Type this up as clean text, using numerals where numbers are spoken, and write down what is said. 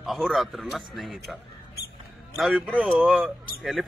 ಅಹೋರಾತ್ರನ ಸ್ನೇಹಿತ. ನಾವಿಬ್ರು.